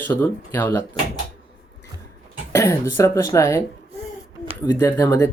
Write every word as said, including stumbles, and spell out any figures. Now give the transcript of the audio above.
शोधून घ्यावं लागतं. दुसरा प्रश्न आहे, विद्यार्थ्यांमध्ये.